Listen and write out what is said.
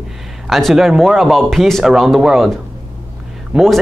and to learn more about peace around the world. Most